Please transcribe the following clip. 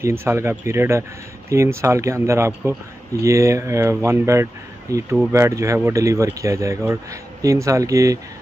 3 साल का पीरियड है। 3 साल के अंदर आपको ये 1 बेड, 2 बेड जो है वो डिलीवर किया जाएगा और 3 साल की।